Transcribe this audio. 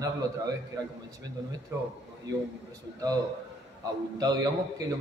Ganarlo otra vez, que era el convencimiento nuestro, nos dio un resultado abultado, digamos, que lo